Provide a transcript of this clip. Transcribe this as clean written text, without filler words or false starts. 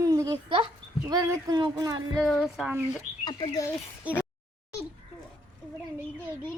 Guys. ഇവിടെ നിൽക്കുന്ന നോക്കും, നല്ല സാധനം. അപ്പൊ ഗൈസ്, ഇത് ഇവിടെ ഉണ്ട്. ഇതിന്റെ.